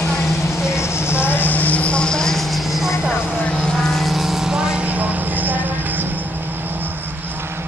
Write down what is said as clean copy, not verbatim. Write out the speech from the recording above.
92 third, top end, SL39, YG127.